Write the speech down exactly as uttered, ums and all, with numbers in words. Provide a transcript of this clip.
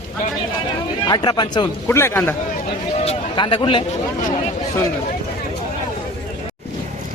अठरा पंचावन्न. कुठला आहे कांदा? कांदा कुठला आहे? सुंदर.